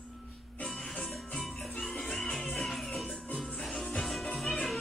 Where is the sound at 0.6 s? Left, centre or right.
Left.